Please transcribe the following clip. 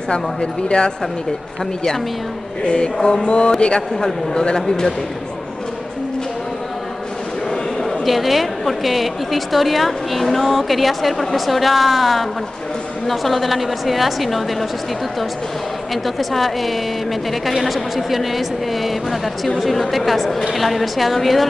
Empezamos, Elvira San Millán. ¿Cómo llegaste al mundo de las bibliotecas? Llegué porque hice historia y no quería ser profesora, bueno, no solo de la universidad, sino de los institutos. Entonces me enteré que había unas oposiciones bueno, de archivos y bibliotecas en la Universidad de Oviedo.